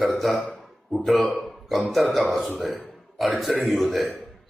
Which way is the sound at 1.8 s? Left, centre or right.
Centre.